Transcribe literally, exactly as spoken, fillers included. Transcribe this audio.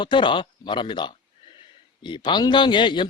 라 말합니다. 이 방광의 염.